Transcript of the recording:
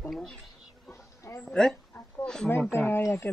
¿Eh? Menten ahí aquel.